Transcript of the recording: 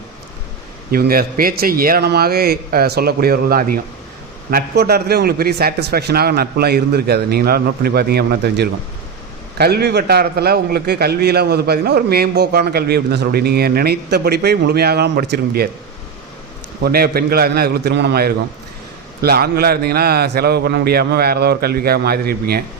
இவங்க பேச்சை ஏளனமாக சொல்லக்கூடியவர்கள் தான் அதிகம். நட்பு வட்டாரத்துலேயே உங்களுக்கு பெரிய சாட்டிஸ்ஃபேக்ஷனாக நட்புலாம் இருந்திருக்காது. நீங்களாம் நோட் பண்ணி பார்த்தீங்க அப்படின்னா தெரிஞ்சிருக்கும். கல்வி வட்டாரத்தில் உங்களுக்கு கல்வியெல்லாம் வந்து பார்த்திங்கன்னா ஒரு மேம்போக்கான கல்வி அப்படின்னு தான் சொல்ல முடியும். நீங்கள் நினைத்த படிப்பை முழுமையாகவும் படிச்சிருக்க முடியாது. உடனே பெண்களாக இருந்தீங்கன்னா அதுக்குள்ளே திருமணம் ஆகிருக்கும். இல்லை ஆண்களாக இருந்தீங்கன்னா செலவு பண்ண முடியாமல் வேறு ஏதாவது ஒரு கல்விக்காக மாதிரி இருப்பீங்க.